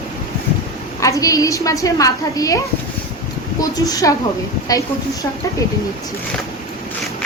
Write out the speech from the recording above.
আজকে ইলিশ মাছের মাথা দিয়ে কচুর শাক হবে, তাই কচুর শাকটা কেটে নিচ্ছি।